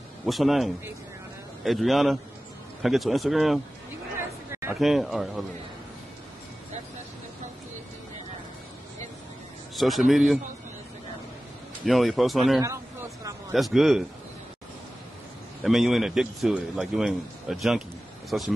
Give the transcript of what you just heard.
What's your name? Adriana. Adriana? Can I get your Instagram? You can have Instagram. I can? All right, hold on. That's socially appropriate Instagram. Social media? I don't post on Instagram. You don't really post on there? I don't post, but I'm on. That's good. That mean you ain't addicted to it. Like you ain't a junkie. Social